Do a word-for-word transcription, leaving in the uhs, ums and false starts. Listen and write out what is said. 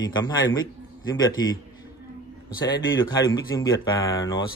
Thì cắm hai đường mic riêng biệt thì nó sẽ đi được hai đường mic riêng biệt và nó.